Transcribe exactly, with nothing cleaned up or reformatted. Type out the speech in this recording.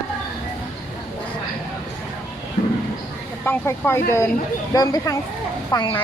ต้องค่อยๆเดิน เดินไปทางฝั่งไหน